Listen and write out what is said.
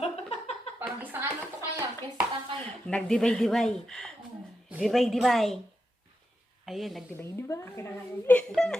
Parang isang ano to kaya, piyesta kaya. Nagdibay-dibay. Dibay-dibay. Ayan, nagdibay-dibay. Akin na lang yung plastic mo.